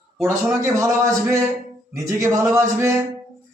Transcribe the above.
পড়াশোনাকে ভালোবাসবে, নিজেকে ভালোবাসবে।